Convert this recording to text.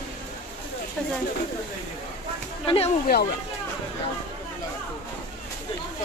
ꯐꯖꯩ꯫ ꯐꯅꯦꯛ ꯑꯃꯨꯕ ꯌꯥꯎꯕ꯭ꯔꯥ?